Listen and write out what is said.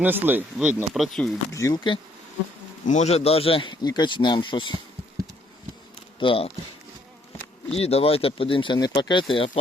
Несли, видно, працюють бджілки. Може, навіть і качнем щось. Так. І давайте подивимося не пакети, а